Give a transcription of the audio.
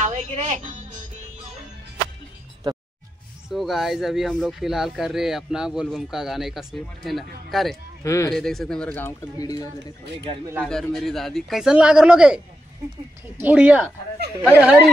So guys अभी हम लोग फिलहाल कर रहे हैं अपना बोलबम का गाने का शूट है ना, करे। अरे देख सकते हैं मेरे गांव का भीड़ इधर देखो, इधर मेरी दादी कैसन लागर लोगे बुढ़िया, अरे हरी।